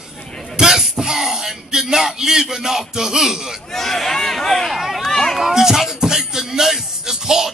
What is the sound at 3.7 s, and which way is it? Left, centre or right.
Speech, centre.